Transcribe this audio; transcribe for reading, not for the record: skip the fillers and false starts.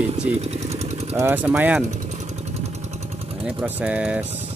Semaian. Nah, ini proses.